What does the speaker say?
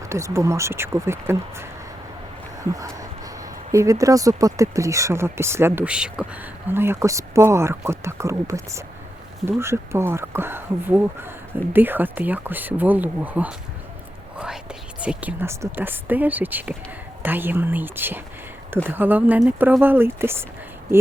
Хтось бумажечку викинув. І відразу потеплішало після дощику. Воно якось парко так робиться. Дуже парко. Дихати якось волого. Ой, дивіться, які в нас тут стежечки таємничі. Тут головне не провалитися. І